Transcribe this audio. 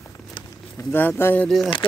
Punta tayo dito.